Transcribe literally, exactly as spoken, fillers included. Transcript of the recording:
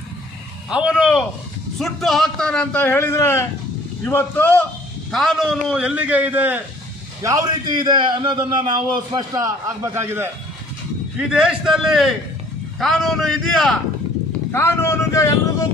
ಅವನು ಸುಟ್ಟು ಹಾಕ್ತಾನೆ ಅಂತ ಹೇಳಿದ್ರೆ ಇವತ್ತು ಕಾನೂನು ಎಲ್ಲಿಗೆ ಇದೆ, ಯಾವ ರೀತಿ ಇದೆ ಅನ್ನೋದನ್ನ ನಾವು ಸ್ಪಷ್ಟ ಆಗಬೇಕಾಗಿದೆ. ಈ ದೇಶದಲ್ಲಿ ಕಾನೂನು ಇದೆಯಾ? ಕಾನೂನಿಗೆ ಎಲ್ರಿಗೂ.